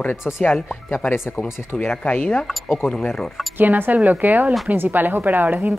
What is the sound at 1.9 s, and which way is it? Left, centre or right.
Speech, left.